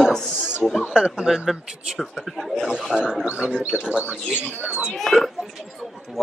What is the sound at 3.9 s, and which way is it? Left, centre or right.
Speech, right.